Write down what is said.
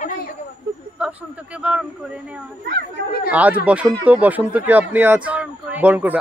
বসন্তকে বরণ করে নেওয়া। আজ বসন্তকে আপনি আজ বরণ করবেন।